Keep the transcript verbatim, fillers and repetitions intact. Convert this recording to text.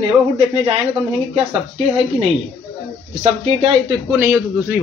Neighbourhood देखने जाएंगे तो हम देखेंगे क्या सबके है कि नहीं है, तो सबके क्या है तो इसको नहीं है तो दूसरी।